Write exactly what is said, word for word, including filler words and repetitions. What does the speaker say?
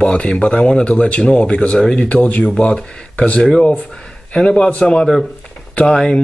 About him, but I wanted to let you know because I already told you about Kozyrev and about some other time.